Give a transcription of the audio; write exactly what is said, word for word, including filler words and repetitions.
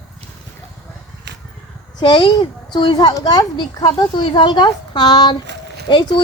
সেই চুইঝাল গাছ, বিখ্যাত চুইঝাল গাছ। আর এই চুই।